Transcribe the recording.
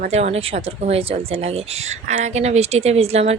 আমাদের অনেক সতর্ক হয়ে চলতে লাগে। আর আগে না বৃষ্টিতে ভিজলে আমার।